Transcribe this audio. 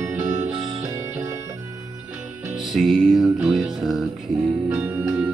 Sealed with a kiss.